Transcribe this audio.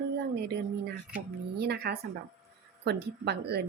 รื่องในเดือนมีนาคมนี้นะคะสำหรับคนที่บังเอิญ